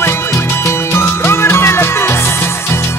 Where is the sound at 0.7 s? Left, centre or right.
Left.